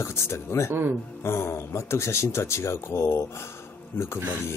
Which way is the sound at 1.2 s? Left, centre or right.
Left.